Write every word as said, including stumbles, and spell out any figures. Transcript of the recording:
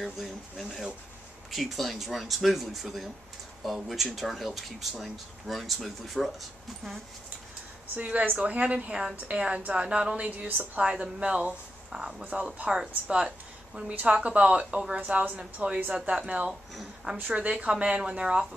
Of them and help keep things running smoothly for them, uh, which in turn helps keeps things running smoothly for us. Mm-hmm. So you guys go hand in hand, and uh, not only do you supply the mill um, with all the parts, but when we talk about over a thousand employees at that mill, Mm-hmm. I'm sure they come in when they're off of